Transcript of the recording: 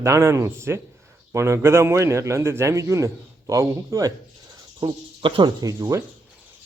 દાણાનું જ છે, પણ ગરમ હોય ને એટલે અંદર જામી ગયું ને તો આવું શું કહેવાય, થોડુંક કઠણ થઈ ગયું હોય.